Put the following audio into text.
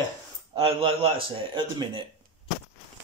Like I say, at the minute,